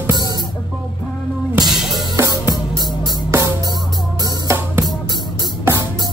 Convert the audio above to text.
(no speech)